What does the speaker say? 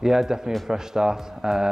Yeah, definitely a fresh start.